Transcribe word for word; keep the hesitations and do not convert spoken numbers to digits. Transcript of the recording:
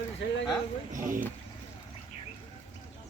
হ্যাঁ।